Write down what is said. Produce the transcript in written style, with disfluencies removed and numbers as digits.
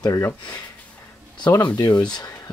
There we go. So what I'm gonna do is